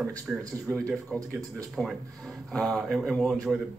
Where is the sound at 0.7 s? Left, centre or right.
Right.